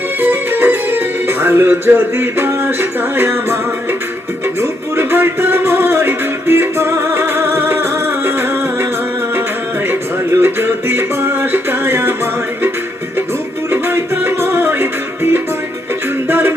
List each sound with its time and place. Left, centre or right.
0.2 s music: right
10.3 s music: right